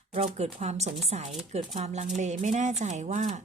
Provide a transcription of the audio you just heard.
เราเกิดความสงสัย เกิดความลังเลไม่แน่ใจว่า